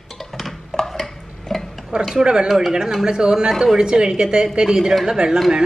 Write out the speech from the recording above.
കുറച്ചുകൂടെ വെള്ളം ഒഴിക്കണം. നമ്മൾ ചോറിനകത്ത് ഒഴിച്ച് കഴിക്കത്തക്ക രീതിയിലുള്ള വെള്ളം വേണം.